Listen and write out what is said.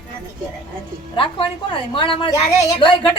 નથી. રાખવાની કોણ માણા માણા જ્યારે લોહી ઘટે.